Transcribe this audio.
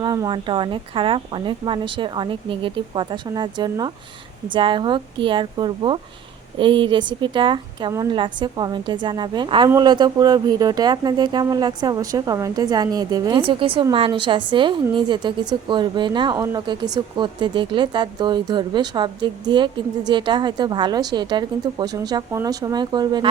আমার মনটা অনেক খারাপ, অনেক মানুষের অনেক নেগেটিভ কথা শোনার জন্য। যাই হোক, কি আর করব। এই রেসিপিটা কেমন লাগছে কমেন্টে জানাবেন। আর মূলত পুরো ভিডিওটাই আপনাদের কেমন লাগছে অবশ্যই কমেন্টে জানিয়ে দেবেন। কিছু কিছু মানুষ আছে নিজে তো কিছু করবে না, অন্যকে কিছু করতে দেখলে তার দোষ ধরবে সব দিক দিয়ে, কিন্তু যেটা হয়তো ভালো সেটার কিন্তু প্রশংসা কোনো সময় করবে না।